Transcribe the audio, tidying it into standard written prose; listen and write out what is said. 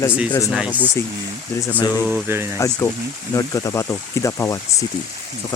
See, so Entrance, mga nice. kabusing, diri sa may So very nice. Agco, North Cotabato, Kidapawan City. So.